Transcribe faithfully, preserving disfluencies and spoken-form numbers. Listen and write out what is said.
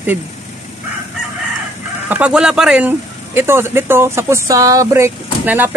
Kapag wala pa rin, ito dito sa push sa brake na na.